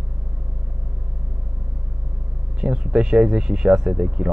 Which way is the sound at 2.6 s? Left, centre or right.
Centre.